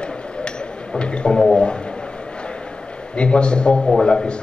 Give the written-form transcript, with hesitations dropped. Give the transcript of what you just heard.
Porque como dijo hace poco la fiscal.